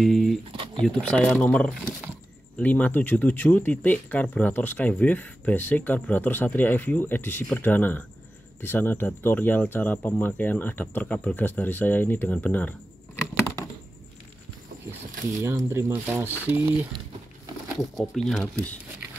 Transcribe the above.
Di YouTube saya nomor 577 titik karburator Skywave basic karburator Satria FU edisi perdana. Di sana ada tutorial cara pemakaian adapter kabel gas dari saya ini dengan benar. Oke, sekian, terima kasih. Kopinya habis.